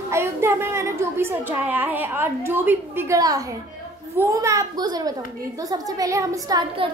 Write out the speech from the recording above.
अयोध्या में मैंने जो भी सजाया है और जो भी बिगड़ा है वो मैं आपको ज़रूर बताऊंगी। तो सबसे पहले हम स्टार्ट करते।